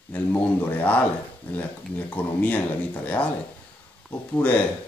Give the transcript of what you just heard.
nel mondo reale, nell'economia, nella vita reale, oppure